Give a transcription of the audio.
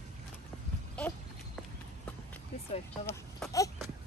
This way, Baba.